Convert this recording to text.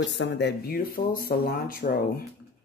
With some of that beautiful cilantro.